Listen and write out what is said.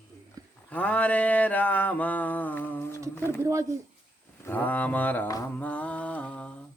Hare Rama. Sticker బిరువాకి. Rama Rama.